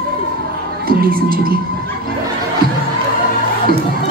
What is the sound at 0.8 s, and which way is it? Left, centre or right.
Music, right.